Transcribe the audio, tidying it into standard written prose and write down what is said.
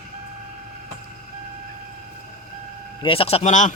Okay, saksak mo na.